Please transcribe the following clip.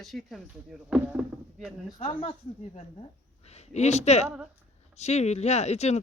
Şey temizle diyor ya. Biberinin üstüne. Kalmasın diye ben de. İşte şey Hülya, icini.